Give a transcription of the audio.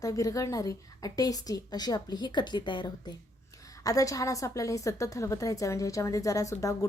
विरघळणारी टेस्टी अशी आपली ही कतली तयार होते. आता छान असं आपल्याला हे सतत हलवत राहायचं आहे, म्हणजे ह्याच्यामध्ये जरासुद्धा.